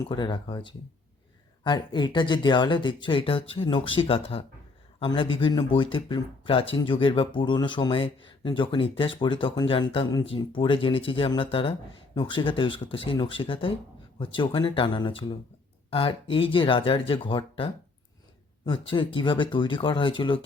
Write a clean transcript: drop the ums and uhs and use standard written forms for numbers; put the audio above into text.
করে রাখা হয়েছে। আর এইটা যে দেওয়ালে দেখছো, এটা হচ্ছে নকশি কাঁথা। আমরা বিভিন্ন বইতে প্রাচীন যুগের বা পুরনো সময়ে যখন ইতিহাস পড়ি তখন জানতাম, পড়ে জেনেছি যে আমরা তারা নকশি কাঁথা ইউজ করতো। সেই নকশি কাঁথাই হচ্ছে ওখানে টানানো ছিল। আর এই যে রাজার যে ঘরটা হচ্ছে কিভাবে তৈরি করা হয়েছিল।